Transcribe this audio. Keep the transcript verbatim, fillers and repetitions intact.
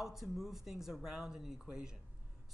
To move things around in an equation.